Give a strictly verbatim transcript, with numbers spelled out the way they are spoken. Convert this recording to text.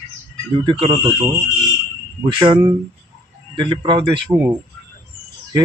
Duty करत होतो. भूषण दिलीपराव देशमुख. हे.